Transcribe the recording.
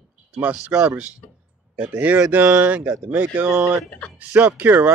To my subscribers, got the hair done, got the makeup on. Self-care, right?